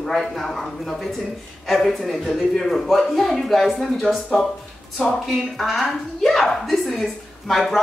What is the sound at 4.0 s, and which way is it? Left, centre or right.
Speech, centre.